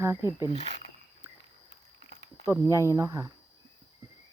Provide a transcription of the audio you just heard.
ที่เป็น ต้นใหญ่เนาะค่ะ